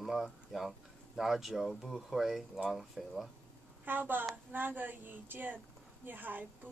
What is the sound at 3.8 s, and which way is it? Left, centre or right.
A woman's voice, right.